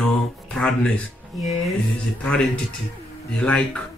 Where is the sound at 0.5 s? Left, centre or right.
Centre.